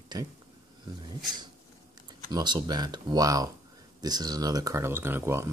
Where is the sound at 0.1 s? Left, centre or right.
Centre.